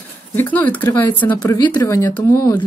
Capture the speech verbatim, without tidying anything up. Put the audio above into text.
Вікно відкривається на провітрювання, тому